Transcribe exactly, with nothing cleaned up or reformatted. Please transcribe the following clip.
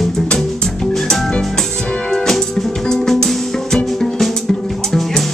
(no speech)